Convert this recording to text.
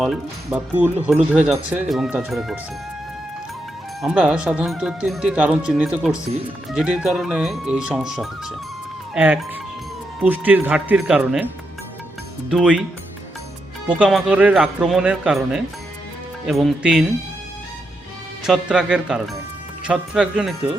ফল বা কুল হলুদ হয়ে যাচ্ছে এবং তা ঝরে পড়ছে। আমরা সাধারণত তিনটি কারণ চিহ্নিত করছি যেটির কারণে এই সমস্যা হচ্ছে। এক, পুষ্টির ঘাটতির কারণে। দুই, পোকামাকড়ের আক্রমণের কারণে এবং তিন, ছত্রাকের কারণে। ছত্রাকজনিত।